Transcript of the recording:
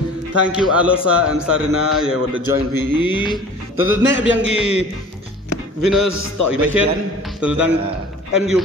Thank you Alosa and Sarina ya wa da join phi i. Tæ da neh biang ki winners toh i Bakhian. Tæ dang em ki u